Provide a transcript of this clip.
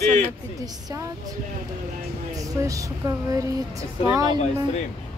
На 50. Слышу, говорит, пальмы.